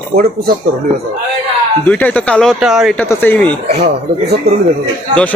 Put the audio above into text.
ওটা 75 হলে বেচা হবে। দুইটাই তো কালোটা আর এটা তো সেমই। হ্যাঁ, ওটা 75 হলে বেচা যাবে। দর্শক।